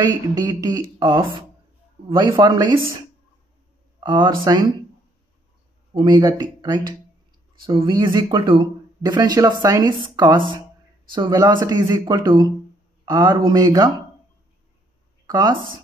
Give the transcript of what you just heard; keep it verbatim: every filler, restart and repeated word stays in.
Dt of y formula is r sine omega t, right? So v is equal to differential of sine is cos, so velocity is equal to r omega cos.